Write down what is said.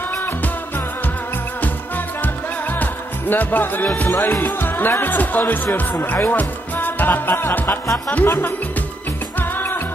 Ne bağırıyorsun ayı? Ne biçim konuşuyorsun hayvan?